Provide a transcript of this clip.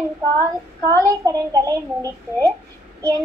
காலை கடன்களை முடித்து என்.